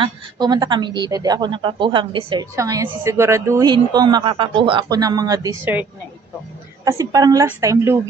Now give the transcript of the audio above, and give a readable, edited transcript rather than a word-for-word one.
Pumunta kami dito, di ako nakakuha ng dessert. So ngayon sisiguraduhin kong makakakuha ako ng mga dessert na ito. Kasi parang last time, lugi.